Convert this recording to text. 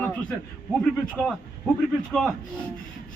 చూస్తే ఊపిరి పీల్చుకో, ఊపిరి పీల్చుకో.